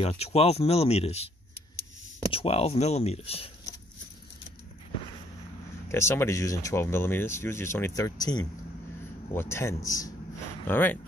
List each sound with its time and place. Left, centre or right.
0.0 s speech: left
2.3 s speech: left
5.9 s speech: centre